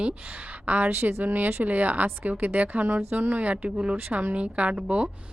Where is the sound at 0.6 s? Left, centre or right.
Right.